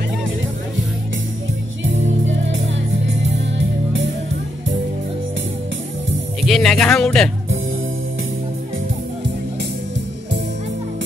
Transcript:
එකෙන් නැගහන් උඩ.